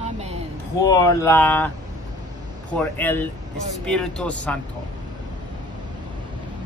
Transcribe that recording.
Amén. Por el Espíritu Santo.